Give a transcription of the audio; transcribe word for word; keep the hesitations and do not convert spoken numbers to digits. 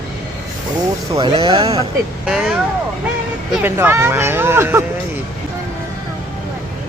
โอ้สวยเลย มันติด เฮ้ย มันเป็นดอกไม้เลย วันนี้ทำเหมือน